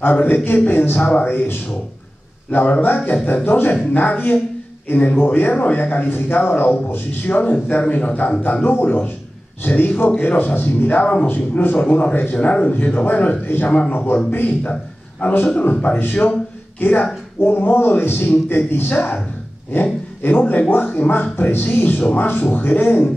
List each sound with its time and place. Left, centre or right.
0.0 s speech: left
0.9 s speech: left
14.6 s a man's voice: left
15.4 s speech: left
17.4 s a man's voice: left